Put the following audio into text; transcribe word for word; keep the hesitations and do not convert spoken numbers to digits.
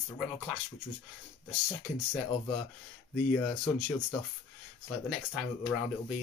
The Rebel Clash, which was the second set of uh, the uh, Sword and Shield stuff. It's like the next time around it'll be.